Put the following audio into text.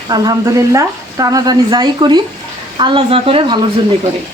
আলহামদুলিল্লাহ, টানাটানি যাই করি আল্লাহ যা করে ভালোর জন্যই করে।